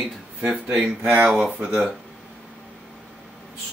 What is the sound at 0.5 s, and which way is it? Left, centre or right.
Speech, right.